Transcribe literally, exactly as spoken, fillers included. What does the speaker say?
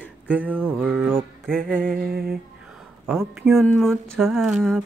Ke oroke opyon mota.